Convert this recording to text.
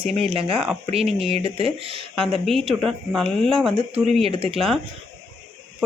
அவசியமே இல்லைங்க. அப்படியே நீங்கள் எடுத்து அந்த பீட்ரூட்டை நல்லா வந்து துருவி எடுத்துக்கலாம்.